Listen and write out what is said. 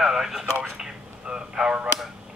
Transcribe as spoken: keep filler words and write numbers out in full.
I just always keep the power running.